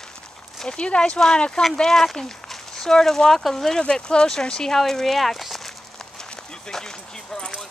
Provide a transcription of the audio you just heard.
If you guys want to come back and sort of walk a little bit closer and see how he reacts. You think you can keep her on one